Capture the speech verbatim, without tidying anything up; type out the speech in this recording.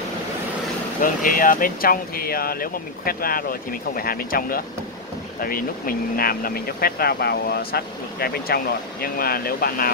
Thường thì bên trong thì nếu mà mình khoét ra rồi thì mình không phải hàn bên trong nữa, tại vì lúc mình làm là mình đã khoét ra vào sát cái bên trong rồi. Nhưng mà nếu bạn nào